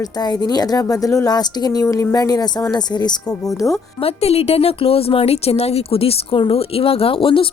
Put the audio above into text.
ಇದ್ದೀನಿ. ಅದರ ಬದಲು ಲಾಸ್ಟಿಗೆ ನೀವು ಲಿಂಬೆಹಣ್ಣಿನ ರಸವನ್ನು ಸೇರಿಸ್ಕೋಬಹುದು. ಮತ್ತೆ ಲಿಡನ್ನು ಕ್ಲೋಸ್ ಮಾಡಿ ಚೆನ್ನಾಗಿ ಕುದಿಸ್ಕೊಂಡು ಇವಾಗ ಒಂದು.